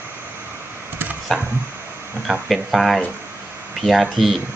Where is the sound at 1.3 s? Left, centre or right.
Centre.